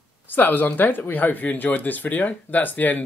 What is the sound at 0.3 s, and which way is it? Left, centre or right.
Speech, left.